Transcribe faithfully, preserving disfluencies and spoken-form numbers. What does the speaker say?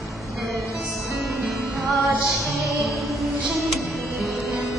There's a change in me.